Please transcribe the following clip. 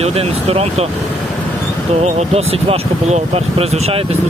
Годин з Торонто, то досить важко було перш призвичаїтись до.